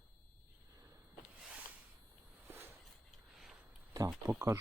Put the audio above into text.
Так, покажу.